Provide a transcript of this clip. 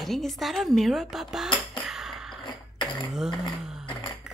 Is that a mirror, Papa? Look.